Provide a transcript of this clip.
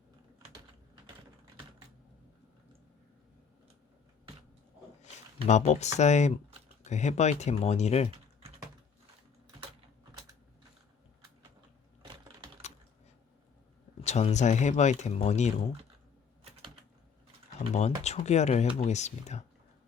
마법사의 그 have item money를 전사의 have item money로 한번 초기화를 해보겠습니다.